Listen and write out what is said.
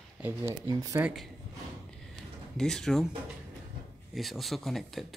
In fact, this room is also connected.